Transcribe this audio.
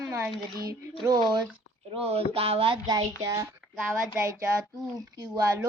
मांजरी रोज रोज गावात जायच्या, तूप किंवा.